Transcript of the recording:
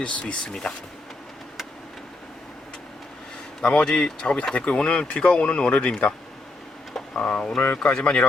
수 있습니다. 나머지 작업이 다 됐고요. 오늘 비가 오는 월요일입니다. 오늘까지만 일하고.